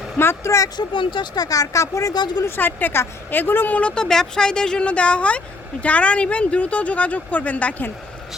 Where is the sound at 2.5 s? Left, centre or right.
Left.